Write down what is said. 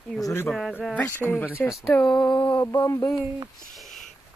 Już Może ryba. na zawsze Weź, kurwa, te chcę z światło. tobą być.